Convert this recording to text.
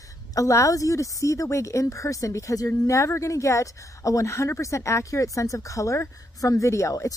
Allows you to see the wig in person because you're never going to get a 100% accurate sense of color from video. It's